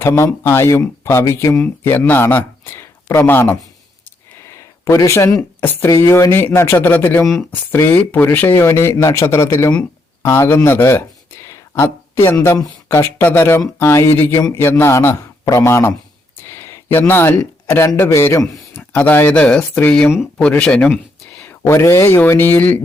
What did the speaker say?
അധമം ആയും ഭവിക്കും എന്നാണ് പ്രമാണം. പുരുഷൻ സ്ത്രീയോനി നക്ഷത്രത്തിലും സ്ത്രീ പുരുഷയോനി നക്ഷത്രത്തിലും ആകുന്നത് അത്യന്തം കഷ്ടതരം ആയിരിക്കും എന്നാണ് പ്രമാണം. എന്നാൽ രണ്ടുപേരും, അതായത് സ്ത്രീയും പുരുഷനും, ഒരേ യോനിയിൽ